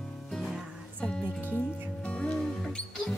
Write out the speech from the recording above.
Yeah, is that Mickey?